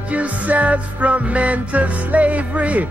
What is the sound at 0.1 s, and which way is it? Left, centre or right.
Music, right.